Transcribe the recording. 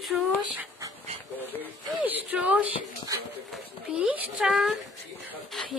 Piszczuś. Piszczuś. Piszcza.